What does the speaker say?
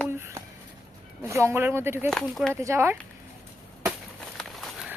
ফুল জঙ্গলের মধ্যে ঢুকে ফুল কুড়াতে যাওয়ার।